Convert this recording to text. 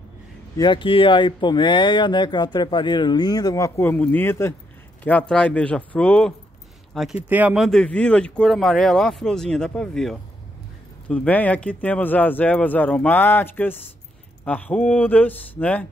E aqui a ipomeia, né, que é uma trepadeira linda, uma cor bonita, que atrai beija-flor. Aqui tem a mandevilla de cor amarela, ó a florzinha, dá para ver, ó. Tudo bem? Aqui temos as ervas aromáticas, arrudas, né?